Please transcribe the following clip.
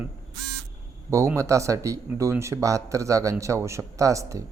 बहुमतासाठी 272 जागांची आवश्यकता असते.